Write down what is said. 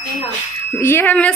ये है।